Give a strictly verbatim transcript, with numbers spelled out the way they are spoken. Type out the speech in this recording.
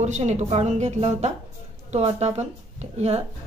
Portion आहे तो काढून घेतला होता, तो आता आपण ह्या.